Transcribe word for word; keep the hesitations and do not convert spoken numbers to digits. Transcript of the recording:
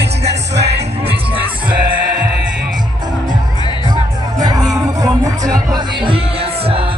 Swag, swag.